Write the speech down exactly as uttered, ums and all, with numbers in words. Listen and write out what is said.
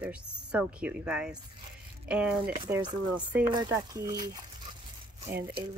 They're so cute, you guys. And there's a little sailor ducky and a